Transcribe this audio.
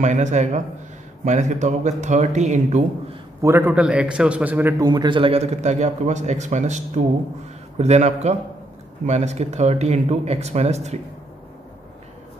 Minus आएगा, minus कितना होगा आपका 30 इंटू पूरा टोटल x है, उसमें से मेरे 2 मीटर चला गया तो कितना आ गया आपके पास x minus 2, फिर then आपका माइनस के 30 into x minus 3।